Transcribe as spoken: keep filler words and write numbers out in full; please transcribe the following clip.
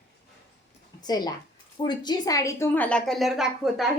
चला, पुढची साडी तुम्हाला कलर दाखवत आहे.